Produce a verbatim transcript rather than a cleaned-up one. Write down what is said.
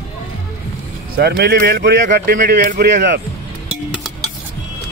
शर्मीली भेलपुरी है, खट्टी मीठी भेलपुरी है साहब।